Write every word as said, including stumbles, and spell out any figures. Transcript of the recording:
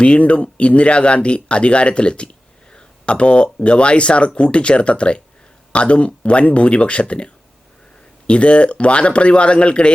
വീണ്ടും ഇന്ദിരാഗാന്ധി അധികാരത്തിലെത്തി. അപ്പോൾ ഗവായ് സാർ കൂട്ടിച്ചേർത്തത്രേ, അതും വൻ ഭൂരിപക്ഷത്തിന്. ഇത് വാദപ്രതിവാദങ്ങൾക്കിടയിൽ.